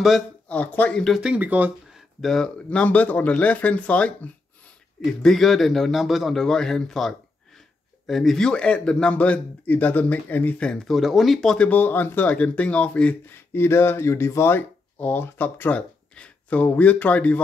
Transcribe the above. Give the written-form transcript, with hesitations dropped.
Numbers are quite interesting because the numbers on the left hand side is bigger than the numbers on the right hand side. And if you add the numbers, it doesn't make any sense. So the only possible answer I can think of is either you divide or subtract. So we'll try divide.